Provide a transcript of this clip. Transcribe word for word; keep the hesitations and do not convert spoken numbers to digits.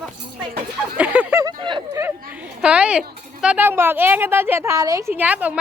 เฮ้ยต้องต้องบอกเองก็ต้องเสียทานเองสิยับออกมา.